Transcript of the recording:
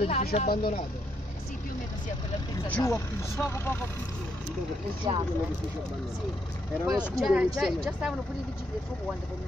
L'edificio abbandonato? Sì, più o meno sì, a quell'altezza là. Giù o più su? Poco poco più giù. Poco più giù dell'edificio abbandonato. Sì. Poi Era oscuro già stavano pure i vigili del fuoco quando.